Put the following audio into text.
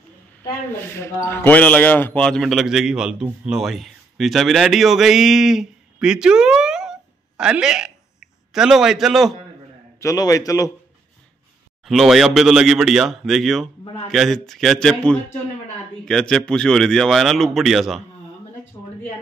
Time लग जाएगा। कोई ना लगा, 5 मिनट लग जाएगी फालतू। लो भाई, रीचा भी रेडी हो गई। पीचू अले चलो भाई चलो, चलो भाई चलो। लो भाई, अबे तो लगी बढ़िया, देखियो कैसी क्या चेपू, बच्चों ने बना दी, क्या चेपू सी हो रही थी। अब आया ना लुक बढ़िया सा। हाँ, मैंने छोड़ दिया।